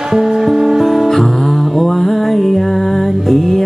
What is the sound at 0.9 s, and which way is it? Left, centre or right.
Music, centre.